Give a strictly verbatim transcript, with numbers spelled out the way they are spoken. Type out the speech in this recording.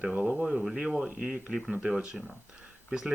Головою вліво і кліпнути очима. Після